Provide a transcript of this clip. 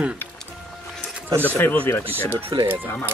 咱这排骨味了，吃不出来。